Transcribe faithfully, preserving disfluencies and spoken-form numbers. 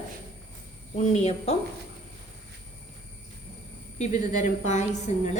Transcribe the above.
ഉണ്ണിയപ്പം, വിവിധതരം പായസങ്ങൾ.